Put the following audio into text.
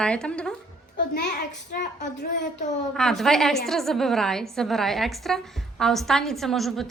Там два? Одне екстра, а друге то. просто А, давай моє. Екстра забирай, забирай екстра. А останній це може бути.